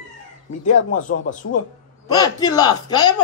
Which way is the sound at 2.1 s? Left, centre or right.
Centre.